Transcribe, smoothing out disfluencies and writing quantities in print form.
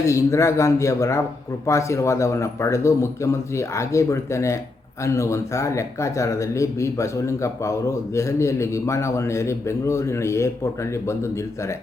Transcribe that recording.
ಇಂದಿರಾ ಗಾಂಧಿಯವರ ಕೃಪಾಶೀರ್ವಾದವನ್ನು ಪಡೆದು ಮುಖ್ಯಮಂತ್ರಿ ಆಗೇ ಬಿಡ್ತೇನೆ ಅನ್ನುವಂಥ ಲೆಕ್ಕಾಚಾರದಲ್ಲಿ ಬಿ ಬಸವಲಿಂಗಪ್ಪ ಅವರು ದೆಹಲಿಯಲ್ಲಿ ವಿಮಾನವನ್ನು ಏರಿ ಬೆಂಗಳೂರಿನ ಏರ್ಪೋರ್ಟ್ನಲ್ಲಿ ಬಂದು ನಿಲ್ತಾರೆ.